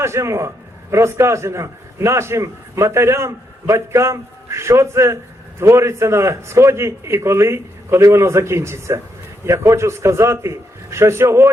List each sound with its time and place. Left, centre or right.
0.0 s a man's voice: right